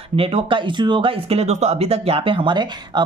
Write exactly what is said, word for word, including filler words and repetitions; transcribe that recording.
Network का issue होगा। इसके लिए दोस्तों अभी तक यहाँ पे हमारे।